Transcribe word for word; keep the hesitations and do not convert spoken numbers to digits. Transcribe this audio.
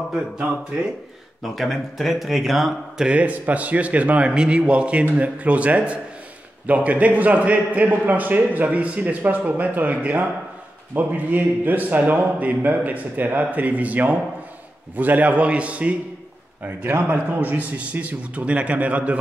D'entrée, donc quand même très très grand, très spacieux, c'est quasiment un mini walk-in closet. Donc dès que vous entrez, très beau plancher, vous avez ici l'espace pour mettre un grand mobilier de salon, des meubles, et cetera, télévision. Vous allez avoir ici un grand balcon juste ici, si vous tournez la caméra devant.